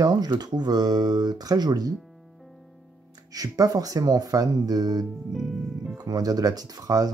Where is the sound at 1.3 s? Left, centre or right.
Right.